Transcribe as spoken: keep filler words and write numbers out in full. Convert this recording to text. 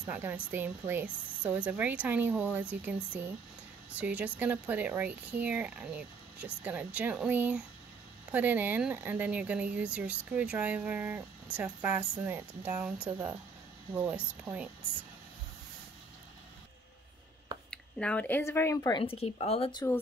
Not gonna stay in place. So it's a very tiny hole, as you can see. So you're just gonna put it right here, and you're just gonna gently put it in, and then you're gonna use your screwdriver to fasten it down to the lowest points. Now it is very important to keep all the tools